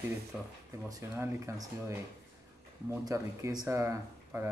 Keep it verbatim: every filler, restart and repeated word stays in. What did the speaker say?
Estos devocionales que han sido de mucha riqueza para